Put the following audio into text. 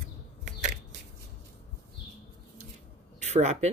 Trapinch.